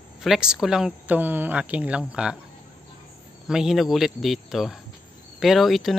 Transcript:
Flex ko lang tong aking langka. May hinog ulit dito. Pero ito na.